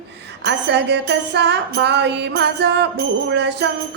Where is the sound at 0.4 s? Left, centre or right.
Right.